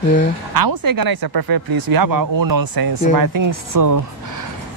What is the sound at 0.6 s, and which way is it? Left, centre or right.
Speech, right.